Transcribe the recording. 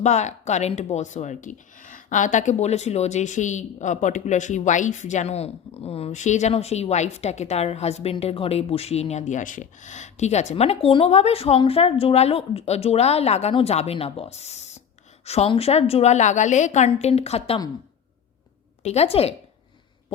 বা কারেন্ট বসও আর কি, তাকে বলেছিল যে সেই পার্টিকুলার সেই ওয়াইফ যেন, সে যেন সেই ওয়াইফটাকে তার হাজবেন্ডের ঘরে বসিয়ে নিয়ে দিয়ে আসে, ঠিক আছে? মানে কোনোভাবে সংসার জোড়া লাগানো যাবে না বস। সংসার জোড়া লাগালে কন্টেন্ট খতম, ঠিক আছে?